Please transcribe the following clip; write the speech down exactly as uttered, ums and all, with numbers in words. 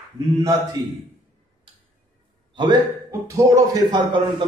નથી. હવે હું થોડો ફેરફાર કરું.